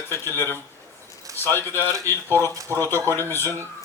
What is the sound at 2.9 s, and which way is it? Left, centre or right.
Speech, left.